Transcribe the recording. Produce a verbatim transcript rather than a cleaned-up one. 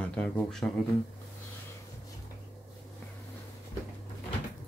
Sanitar qovşağıdır.